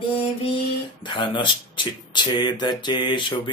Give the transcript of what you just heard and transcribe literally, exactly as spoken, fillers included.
देवी। धनुश्चिच्छेद।